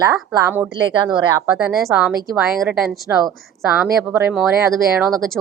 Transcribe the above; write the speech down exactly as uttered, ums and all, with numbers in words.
പ്ലാമൂട്ടിലേക്കാന്ന് പറയും. അപ്പം തന്നെ സ്വാമിക്ക് ഭയങ്കര ടെൻഷനാവും. സ്വാമി അപ്പോൾ പറയും, മോനെ അത് വേണോന്നൊക്കെ.